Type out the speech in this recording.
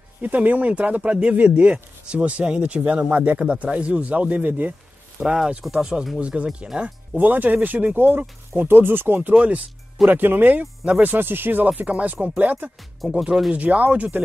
E também uma entrada para DVD, se você ainda tiver uma década atrás e usar o DVD para escutar suas músicas aqui, né? O volante é revestido em couro, com todos os controles por aqui no meio. Na versão SX ela fica mais completa, com controles de áudio,